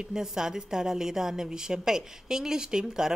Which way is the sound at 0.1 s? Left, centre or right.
Centre.